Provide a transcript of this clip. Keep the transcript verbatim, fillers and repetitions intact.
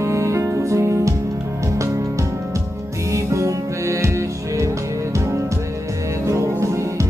Così, tipo un pesce dietro un vetro.